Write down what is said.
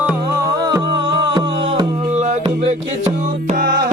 লাগবে কিছু।